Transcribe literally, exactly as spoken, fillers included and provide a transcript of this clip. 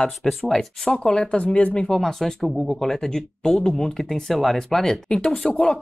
Pessoais. Só coleta as mesmas informações que o Google coleta de todo mundo que tem celular nesse planeta. Então, se eu colocar